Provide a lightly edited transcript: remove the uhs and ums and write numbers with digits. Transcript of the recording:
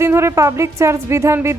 ধরে public church বিধান।